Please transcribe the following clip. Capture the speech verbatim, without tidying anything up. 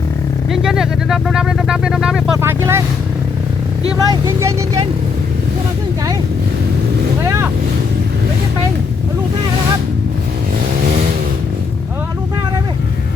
เย็นเย็นเนี่ยดำดำดำดำดำดำดำเนี่ยเปิดฝากินเลย จีบเลยเย็นเย็นเย็นเย็นเพื่อมาขึ้นใจ โอเคอ่ะ เป็นที่เป็นเอาลูกแม่นะครับ เออเอาลูกแม่ได้ไหม